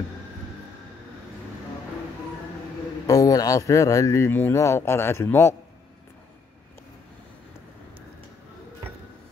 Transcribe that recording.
هو العصير، ها الليمونه وقرعه الماء.